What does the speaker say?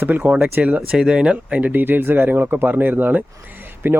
Contact ചെയ്ത് കഴിഞ്ഞാൽ അതിന്റെ ഡീറ്റെയിൽസ് കാര്യങ്ങളൊക്കെ പറഞ്ഞു തരുന്നതാണ്. പിന്നെ.